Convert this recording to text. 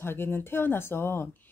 자기는 태어나서.